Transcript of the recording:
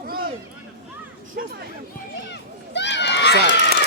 Сань.